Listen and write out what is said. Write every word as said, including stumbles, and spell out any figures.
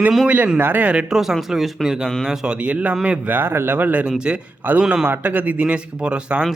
இந்த மூவியில் நிறைய ரெட்ரோ சாங்ஸ்லாம் யூஸ் பண்ணியிருக்காங்க. ஸோ அது எல்லாமே வேறு லெவலில் இருந்துச்சு. அதுவும் நம்ம அட்டகத்தி தினேஷ்க்கு போடுற சாங்ஸ்.